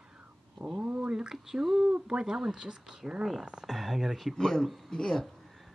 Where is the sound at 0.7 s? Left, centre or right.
Right.